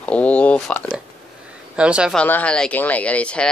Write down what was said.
好煩啊！咁相反啦，喺荔景嚟嘅列車咧。